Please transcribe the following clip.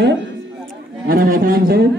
Ana mataan.